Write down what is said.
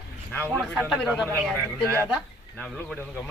உனக்கு சட்டவிரோதம் கிடையாது, தெரியாதா? நான் உள்ள போயிட்டு வந்து.